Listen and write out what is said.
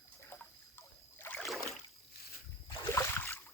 (no speech)